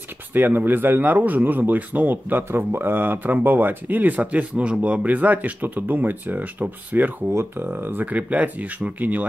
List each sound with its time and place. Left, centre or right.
0.3 s speech: right